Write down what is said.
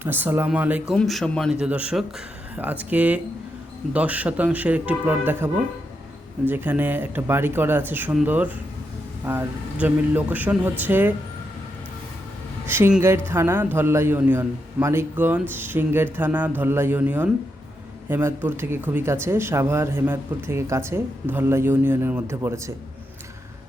আসসালামু আলাইকুম সম্মানিত দর্শক, আজকে 10 শতাংশের একটি প্লট দেখাবো, যেখানে একটা বাড়ি করা আছে সুন্দর। আর জমির লোকেশন হচ্ছে সিংগাইর থানা, ধল্লা ইউনিয়ন, মানিকগঞ্জ, সিংগাইর থানা, ধল্লা ইউনিয়ন, হেমায়তপুর থেকে খুবই কাছে, সাভার হেমায়তপুর থেকে কাছে, ধল্লা ইউনিয়নের মধ্যে পড়েছে।